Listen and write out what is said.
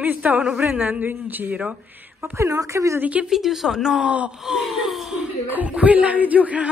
Mi stavano prendendo in giro. Ma poi non ho capito di che video so. No! Con quella videocamera.